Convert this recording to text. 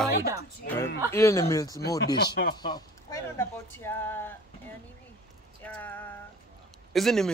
Ile ni meals more dish. Kwa roundabout ya nini? Ya Hizi ni.